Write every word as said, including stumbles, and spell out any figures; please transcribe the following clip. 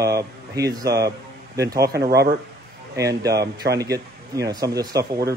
Uh, he's uh, been talking to Robert and um, trying to get, you know, some of this stuff ordered.